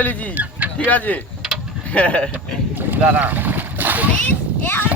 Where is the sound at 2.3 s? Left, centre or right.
Right.